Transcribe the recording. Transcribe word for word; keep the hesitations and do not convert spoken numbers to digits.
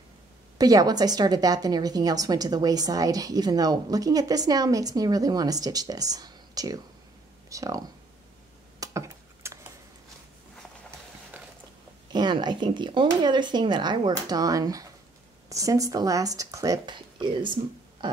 But yeah, once I started that, then everything else went to the wayside, even though looking at this now makes me really want to stitch this too. So, okay. And I think the only other thing that I worked on since the last clip is